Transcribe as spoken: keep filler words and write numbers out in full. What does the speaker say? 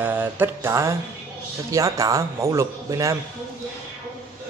Tất cả các giá cả mẫu lục bên em.